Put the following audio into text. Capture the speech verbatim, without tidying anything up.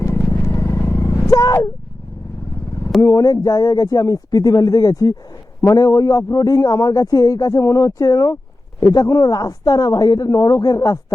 চল। আমি অনেক জায়গায় গেছি, আমি স্পিতি ভ্যালিতে গেছি, মানে ওই অফরোডিং আমার কাছে এই কাছে মনে হচ্ছে যেন এটা কোনো রাস্তা না ভাই, এটা নরকের রাস্তা।